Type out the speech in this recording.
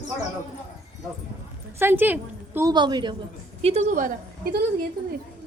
संची, तू उभा व्हिडिओ, इथंच उभा राहा, इथूनच घे, इथूनच घे.